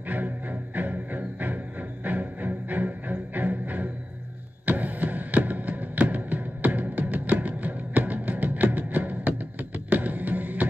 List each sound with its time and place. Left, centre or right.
0.1 s music: right